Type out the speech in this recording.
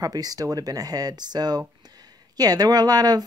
Probably still would have been ahead. So yeah, there were a lot of